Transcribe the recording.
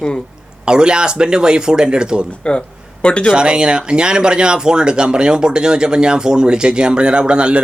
അവിടെ ആ ഹസ്ബൻഡും വൈഫൂടെ എൻ്റെ അടുത്ത് വന്നു. പൊട്ടിച്ചു. സാറേ ഇങ്ങനെ ഞാനും പറഞ്ഞു ആ ഫോൺ എടുക്കാൻ പറഞ്ഞു. അവൻ പൊട്ടിച്ചു വെച്ചപ്പോൾ ഞാൻ ഫോൺ വിളിച്ചേച്ച് ഞാൻ പറഞ്ഞാൽ അവിടെ നല്ലൊരു.